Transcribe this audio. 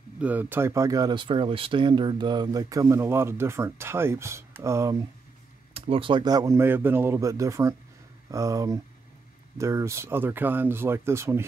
The type I got is fairly standard. They come in a lot of different types. Looks like that one may have been a little bit different. There's other kinds like this one.